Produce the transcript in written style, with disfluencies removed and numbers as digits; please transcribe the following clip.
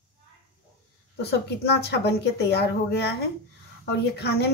तो सब कितना अच्छा बन के तैयार हो गया है और ये खाने में।